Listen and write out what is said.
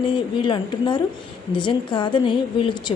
వీళ్ళు అంటున్నారు. నిజం కాదని వీళ్ళకి.